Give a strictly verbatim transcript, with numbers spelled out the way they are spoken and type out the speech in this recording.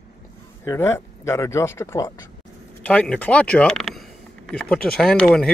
Hear that? Gotta adjust the clutch. Tighten the clutch up. Just put this handle in here.